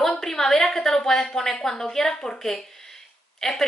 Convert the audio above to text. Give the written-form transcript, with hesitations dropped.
Luego en primavera es que te lo puedes poner cuando quieras porque es